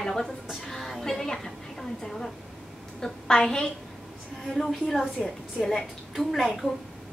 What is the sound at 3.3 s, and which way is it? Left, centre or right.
A woman's voice, centre.